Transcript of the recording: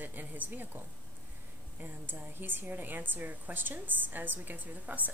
In his vehicle. And he's here to answer questions as we go through the process.